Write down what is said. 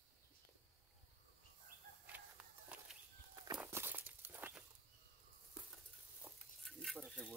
Y para asegurar.